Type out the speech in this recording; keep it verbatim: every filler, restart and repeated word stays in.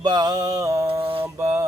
বাবা।